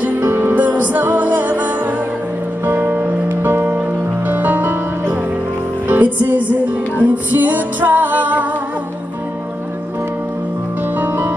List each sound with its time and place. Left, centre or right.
0.2 s music: right
11.0 s music: right